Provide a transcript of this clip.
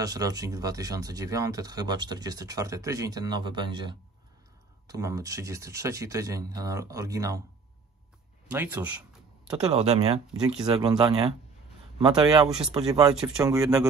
Też rocznik 2009, to chyba 44 tydzień ten nowy będzie. Tu mamy 33 tydzień, ten oryginał. No i cóż, to tyle ode mnie. Dzięki za oglądanie. Materiału się spodziewajcie w ciągu jednego